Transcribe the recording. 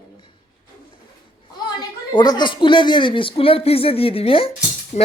ওটা তো স্কুলে দিয়ে দিবি, স্কুলের ফিসে দিয়ে দিবি, হ্যাঁ।